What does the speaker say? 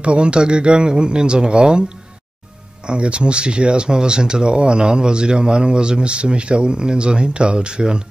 Runtergegangen, unten in so einen Raum. Und jetzt musste ich ihr erstmal was hinter der Ohren hauen, weil sie der Meinung war, sie müsste mich da unten in so einen Hinterhalt führen.